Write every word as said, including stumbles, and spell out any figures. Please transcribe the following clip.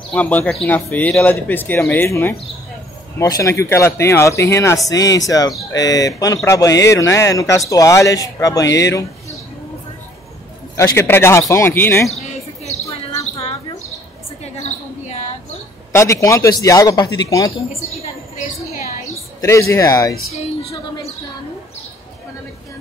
Uma banca aqui na feira, ela é de pesqueira mesmo, né? Mostrando aqui o que ela tem, ó. Ela tem renascença, é, pano para banheiro, né? No caso, toalhas para banheiro. Acho que é para garrafão aqui, né? É, esse aqui é toalha lavável. Esse aqui é garrafão de água. Tá de quanto esse de água? A partir de quanto? Esse aqui tá de treze reais. treze reais. Tem jogo americano. Pano americano.